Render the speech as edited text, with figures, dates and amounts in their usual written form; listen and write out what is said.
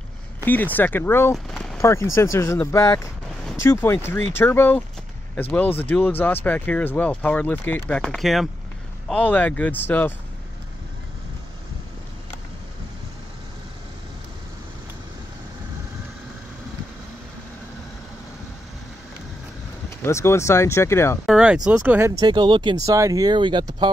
Heated second row, parking sensors in the back, 2.3 turbo, as well as the dual exhaust back here as well. Powered liftgate, backup cam, all that good stuff. Let's go inside and check it out. All right, so let's go ahead and take a look inside here. We got the power